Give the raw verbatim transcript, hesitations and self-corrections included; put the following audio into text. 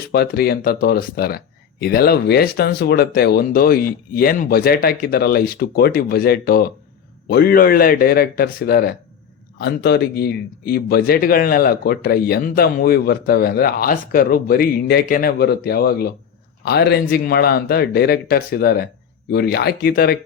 ಪುಷ್ಪ three ಅಂತ ತೋರಿಸ್ತಾರೆ. ಇದೆಲ್ಲ ವೇಸ್ಟ್ ಅನ್ಸ್ಬಿಡುತ್ತೆ. ಒಂದು ಏನು ಬಜೆಟ್ ಹಾಕಿದಾರಲ್ಲ, ಇಷ್ಟು ಕೋಟಿ ಬಜೆಟು, ಒಳ್ಳೊಳ್ಳೆ ಡೈರೆಕ್ಟರ್ಸ್ ಇದ್ದಾರೆ. ಅಂಥವ್ರಿಗೆ ಈ ಈ ಬಜೆಟ್ಗಳನ್ನೆಲ್ಲ ಕೊಟ್ಟರೆ ಎಂಥ ಮೂವಿ ಬರ್ತವೆ ಅಂದರೆ, ಆಸ್ಕರು ಬರೀ ಇಂಡಿಯಾಕ್ಕೇನೆ ಬರುತ್ತೆ ಯಾವಾಗಲೂ. ಆ ರೇಂಜಿಗೆ ಮಾಡೋ ಅಂಥ ಡೈರೆಕ್ಟರ್ಸ್ ಇದ್ದಾರೆ. ಇವ್ರು ಯಾಕೆ ಈ ಥರ?